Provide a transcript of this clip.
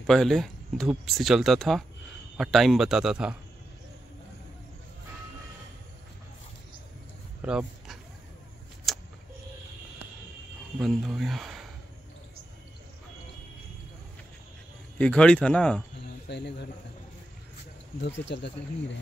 पहले धूप से चलता था और टाइम बताता था, और अब बंद हो गया। ये घड़ी था ना? हाँ, पहले घड़ी था, धूप से चलता था, नहीं रहे।